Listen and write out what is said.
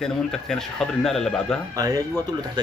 تاني منتج تاني عشان خاطر النقلة اللي بعدها. أيوه تقول له تحت.